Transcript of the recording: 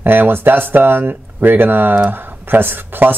And once that's done, we're gonna press plus.